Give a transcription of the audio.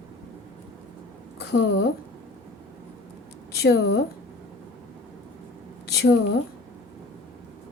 ख, च, छ.